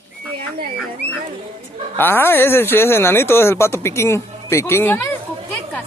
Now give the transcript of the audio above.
Ajá, ese enanito es el pato Piquín. Piquín. ¿Cómo se llama? Coquecas.